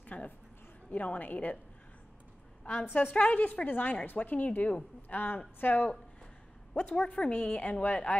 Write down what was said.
Kind of, you don't want to eat it. So strategies for designers, what can you do? So what's worked for me and what